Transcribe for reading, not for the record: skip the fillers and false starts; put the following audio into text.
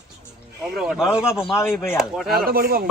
બળુબા ભમાવી ભાઈ હાલ. હાલ તો બળુબા.